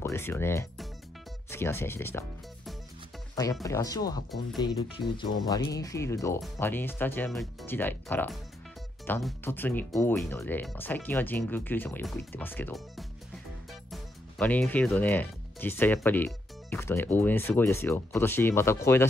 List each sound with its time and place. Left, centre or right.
0.0 s speech: centre
3.6 s speech: centre